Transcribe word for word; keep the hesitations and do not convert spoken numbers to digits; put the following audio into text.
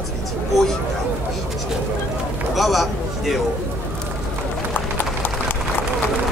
実行委員会委員長、小川秀夫。